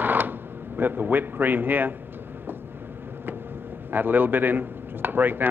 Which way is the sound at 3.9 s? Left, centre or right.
Right.